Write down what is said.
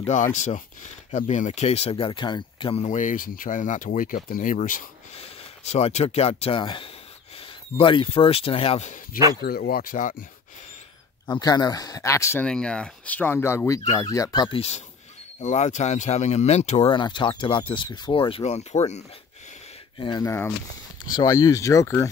Dog, so that being the case, I've got to kind of come in waves and try not to wake up the neighbors. So I took out Buddy first, and I have Joker that walks out, and I'm kind of accenting strong dog, weak dog. You got puppies. And a lot of times having a mentor, and I've talked about this before, is real important. And so I use Joker.